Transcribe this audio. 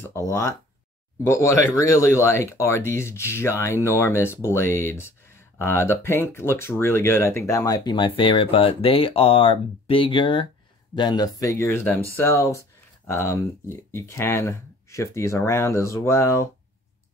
A lot. But what I really like are these ginormous blades. The pink looks really good. I think that might be my favorite, but they are bigger than the figures themselves. You can shift these around as well.